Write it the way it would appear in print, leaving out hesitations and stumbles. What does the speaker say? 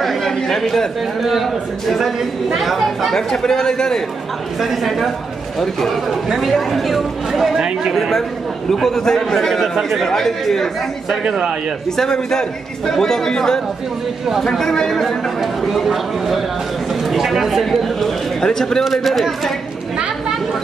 Ma'am इधर, ma'am छपने वाला इधर है। और क्या? Thank you ma'am, रुको तो सही। सर के साथ, हाँ यस। ईशा मैम इधर, both of you इधर। अरे छपने वाला इधर है।